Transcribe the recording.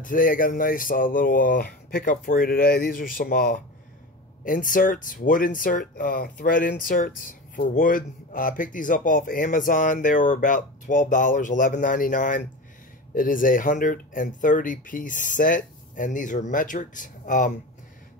Today I got a nice little pickup for you today. These are some inserts, wood insert, thread inserts for wood. I picked these up off Amazon. They were about $12, $11.99. It is a 130 piece set, and these are metrics.